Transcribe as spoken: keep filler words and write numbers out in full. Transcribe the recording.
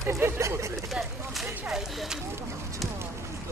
Все, бігом перечекайте.